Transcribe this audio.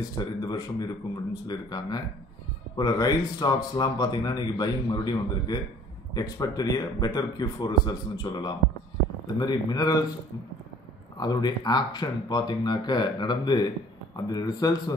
இந்த வருஷம் இருக்கும் அப்படின்னு சொல்லியிருக்காங்க. இப்போ ரயில் ஸ்டாக்ஸ்லாம் பார்த்தீங்கன்னா இன்றைக்கி பையிங் மறுபடியும் வந்திருக்கு. Expected better Q4 ரிசல்ட்ஸ்னு சொல்லலாம். அது மாதிரி மினரல்ஸ் அதனுடைய ஆக்ஷன் பார்த்தீங்கன்னாக்க நடந்து அந்த ரிசல்ட்ஸ்.